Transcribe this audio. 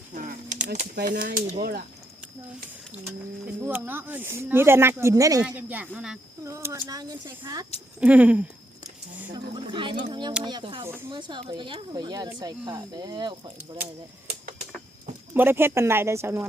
เอาสิไปนาอยู่บ่ล่ะ เป็นบ่วงเนาะเอิ้นกินเนาะ มีแต่นักกินได้นี่ อยากๆเนาะนะ เนาะฮอดน้ายังใส่คัด มันขายนี่เขายังพยายามเข้าเมื่อเช้าเขาก็ยัง ข่อยย่านใส่ขาดแล้วข่อยบ่ได้แล้ว บ่ได้เพชรปานใดได้สาวนวล